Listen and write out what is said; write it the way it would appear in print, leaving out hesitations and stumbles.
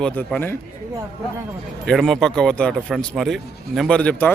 పోతుంది పని? ఎడమ పక్క పోతుందట ఫ్రెండ్స్. మరి నెంబర్ చెప్తా.